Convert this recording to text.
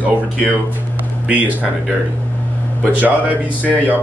Overkill. B, it's kind of dirty. But y'all that be saying y'all